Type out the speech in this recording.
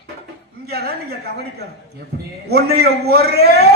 இங்கதான் நீங்க கவனிக்கணும். எப்படி? உன்னைய ஒரே